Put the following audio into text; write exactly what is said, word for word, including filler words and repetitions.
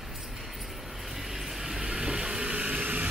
(no speech)